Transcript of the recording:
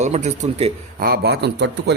అలమటిస్తుంటే ఆ బాధను తట్టుకోలేక.